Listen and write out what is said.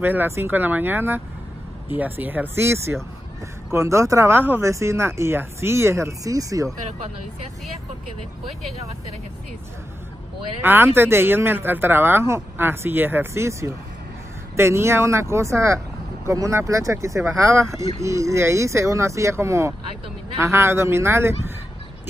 Vez las 5 de la mañana y así ejercicio. Con dos trabajos, vecina, y así ejercicio. Pero cuando dice así es porque después llegaba a hacer ejercicio. Antes de irme al trabajo, hacía ejercicio. Tenía una cosa como una plancha que se bajaba y de ahí uno hacía como abdominales. Ajá, abdominales.